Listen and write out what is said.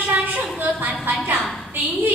山圣歌团团长林玉。